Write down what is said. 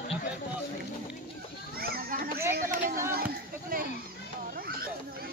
Naghanap sa'yo, Glenn.